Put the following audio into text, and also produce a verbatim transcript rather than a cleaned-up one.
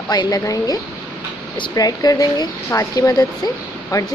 Oil लगाएंगे, spread कर देंगे हाथ की मदद से और।